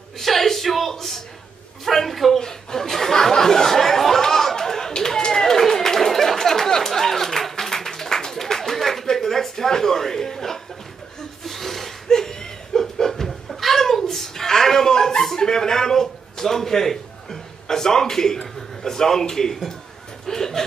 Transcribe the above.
Chaise shorts, friend call. Chaise longue. We'd like to pick the next category. Animals. Animals. Do we have an animal? Zonkey. A zonkey. A zonkey.